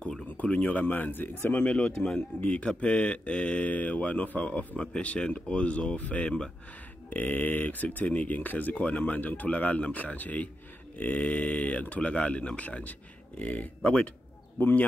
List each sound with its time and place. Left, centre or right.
0.4 s speech: left
1.6 s speech: centre
7.1 s speech: left
14.6 s speech: left